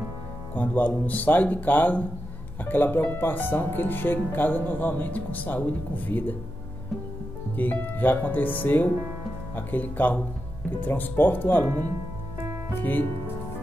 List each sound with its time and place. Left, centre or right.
0.6 s speech: left
7.5 s speech: left